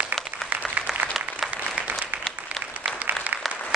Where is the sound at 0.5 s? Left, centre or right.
Right.